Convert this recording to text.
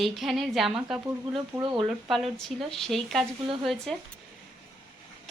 এইখানের জামা কাপড়গুলো পুরো ওলট পালট ছিল, সেই কাজগুলো হয়েছে।